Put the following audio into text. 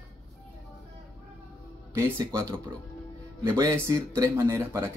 PS4 Pro. Les voy a decir tres maneras para que